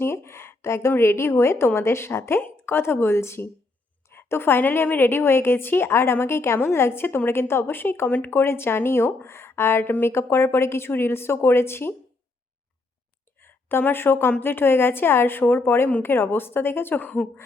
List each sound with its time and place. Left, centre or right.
0.0 s a woman's voice: left
13.4 s speech: left